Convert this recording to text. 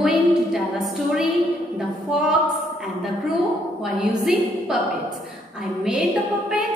Going to tell a story, The Fox and the Crow, by using puppets. I made the puppets.